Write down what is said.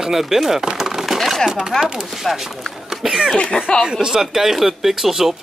Net binnen. Dit zijn van Gabo spelletjes. Er staat keihard pixels op.